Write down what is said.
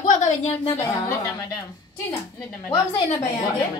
Gwagabe namba yange. Nedda madam. Tina. Nedda madam. Wamuzeeyi namba yange.